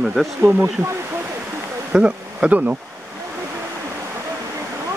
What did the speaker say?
It is slow motion. Is it? I don't know.